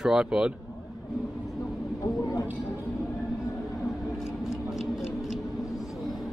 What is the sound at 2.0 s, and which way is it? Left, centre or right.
Speech, left.